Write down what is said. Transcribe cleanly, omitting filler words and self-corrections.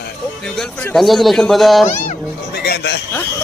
Congratulation brother.